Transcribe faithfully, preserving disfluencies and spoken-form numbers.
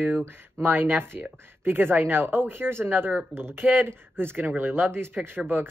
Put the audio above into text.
My nephew, because I know, oh, here's another little kid who's gonna really love these picture books.